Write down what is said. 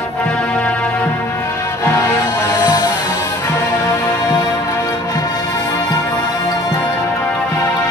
(no speech)